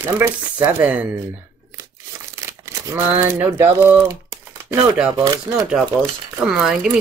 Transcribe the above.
Number 7. Come on, no double. No doubles, no doubles. Come on, give me